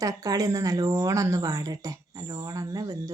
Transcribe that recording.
തക്കാളി ഒന്ന് നല്ലോണം ഒന്ന് വാടട്ടെ, നല്ലോണം ഒന്ന് വെന്ത്.